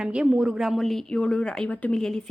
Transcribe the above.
ನಮಗೆ 3 ಗ್ರಾಮಲ್ಲಿ 750 ಮಿಲಿಯಲ್ಲಿ.